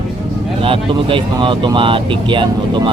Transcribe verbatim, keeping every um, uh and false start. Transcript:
Lahat to guys, mga automatic yan. Automatic.